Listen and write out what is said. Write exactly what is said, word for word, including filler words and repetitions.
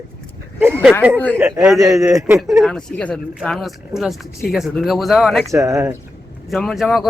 এই যে এই যে। নারায়ণগঞ্জ ঠিক আছে, নারায়ণগঞ্জ পূজা ঠিক আছে, দুর্গা পূজা অনেক আচ্ছা হ্যাঁ। জমা জমা।